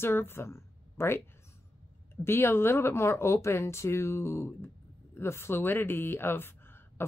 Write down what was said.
Observe them, right? Be a little bit more open to the fluidity of